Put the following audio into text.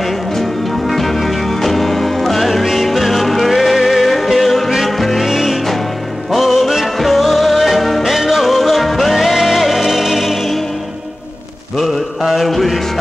I remember everything, all the joy and all the pain. But I wish.